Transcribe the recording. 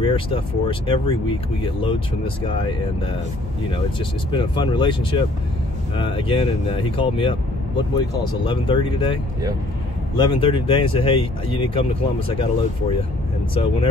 Rare stuff for us. Every week we get loads from this guy, and you know, it's been a fun relationship again. And he called me up, what do you call us, 11:30 today? Yeah. 11:30 today, and said, hey, you need to come to Columbus. I got a load for you. And so